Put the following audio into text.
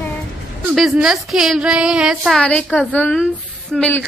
Business खेल रहे हैं सारे कजन्स मिलकर।